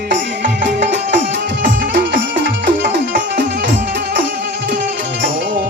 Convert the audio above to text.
(no speech)